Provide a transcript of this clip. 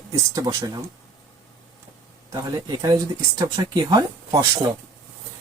ইস্টটা বসাইলাম, তাহলে এখানে যদি ইস্টটা বসাই কি হয়? প্রশ্ন।